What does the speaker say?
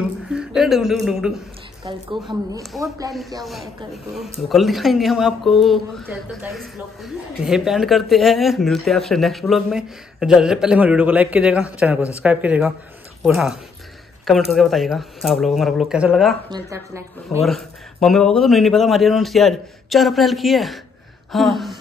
कल को हमने और प्लान किया हुआ है, कल को वो कल दिखाएंगे हम आपको। चल तो गाइस ब्लॉग को यहीं पे एंड करते हैं, मिलते हैं आपसे नेक्स्ट ब्लॉग में। ज़्यादा से पहले हमारे वीडियो को लाइक कीजिएगा, चैनल को सब्सक्राइब कीजिएगा और हाँ कमेंट करके बताइएगा आप लोगों को हमारा ब्लॉग कैसा लगा। मिलते हैं आपसे नेक्स्ट ब्लॉग में। और मम्मी पापा को तो नहीं पता हमारी अनाउंस आज 4 अप्रैल की है। हाँ।